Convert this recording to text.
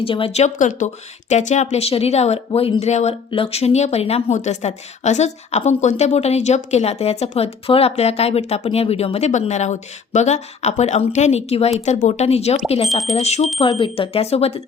जेव्हा जप करतो त्याचे आपल्या शरीरावर व इंद्रियावर लक्षणीय परिणाम होत असतात. असंच आपण कोणत्या बोटाने जप केला तर याचं फळ आपल्याला काय भेटतं आपण या व्हिडिओमध्ये बघणार आहोत. बघा, आपण अंगठ्याने किंवा इतर बोटाने जप केल्यास आपल्याला शुभ फळ भेटतं. त्यासोबतच.